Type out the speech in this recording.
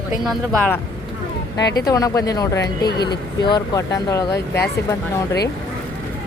Shopping ಅಂದ್ರೆ ಭಾಳ. Nighty Tughlaq ಬಂದೀವಿ ನೋಡ್ರಿ ಅಂಟಿಗೆ ಇಲ್ಲಿ ಪ್ಯೂರ್ ಕಾಟನ್ದೊಳಗೆ. ಈಗ ಬ್ಯಾಸಿ ಬಂತು ನೋಡ್ರಿ.